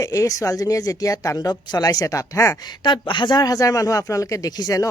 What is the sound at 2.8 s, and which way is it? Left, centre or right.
Speech, left.